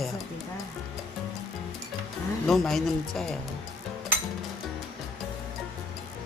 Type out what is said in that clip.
와사비가 너무 많이 넣으면 짜요.